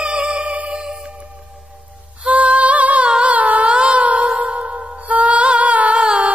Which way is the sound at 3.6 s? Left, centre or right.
Right.